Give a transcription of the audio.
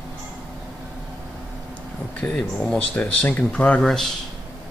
Okay, we're almost there. Sync in progress.